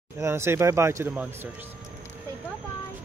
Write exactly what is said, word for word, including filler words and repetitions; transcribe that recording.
Milana, say bye-bye to the monsters. Say bye-bye.